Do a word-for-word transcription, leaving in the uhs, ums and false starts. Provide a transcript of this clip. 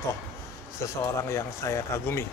Tokoh seseorang yang saya kagumi.